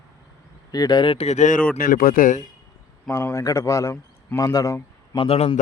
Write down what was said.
ఈ డైరెక్ట్గా ఇదే రోడ్ని వెళ్ళిపోతే మనం వెంకటపాలెం, మందడం.